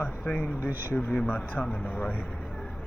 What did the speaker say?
I think this should be my terminal right here.